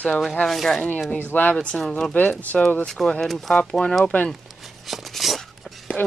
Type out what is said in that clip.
So we haven't got any of these Labbits in a little bit, so let's go ahead and pop one open.